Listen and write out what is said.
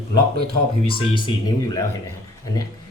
ล็อกด้วยท่อ PVC 4 นิ้วอยู่แล้วเห็นไหมฮะอันเนี้ย